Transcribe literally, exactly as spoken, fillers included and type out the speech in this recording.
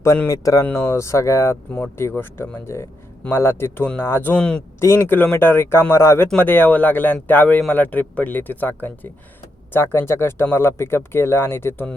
पण मित्रांनो, सगळ्यात मोठी गोष्ट म्हणजे मला तिथून अजून तीन किलोमीटर रिकामं रावेतमध्ये यावं लागलं आणि त्यावेळी मला ट्रिप पडली ती चाकणची. चाकणच्या कस्टमरला पिकअप केलं आणि तिथून.